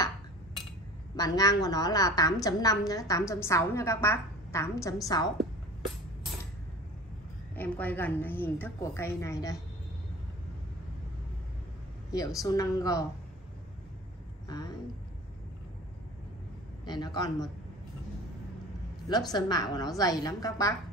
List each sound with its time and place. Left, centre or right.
1.1 s a woman's voice: centre
7.5 s a woman's voice: centre
12.1 s a woman's voice: centre
16.8 s a woman's voice: centre
19.0 s a woman's voice: centre